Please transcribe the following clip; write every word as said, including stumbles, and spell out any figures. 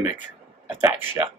Ataxia.